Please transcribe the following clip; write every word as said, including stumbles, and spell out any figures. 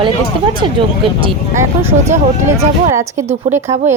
দেখতে পাচ্ছ যজ্ঞের টিপ। আর এখন সোজা হোটেলে যাব, আর আজকে দুপুরে খাবো।